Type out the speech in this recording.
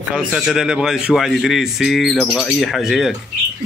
كالسات هذا لا بغى شي واحد يدريسي، لا بغى اي حاجة ياك.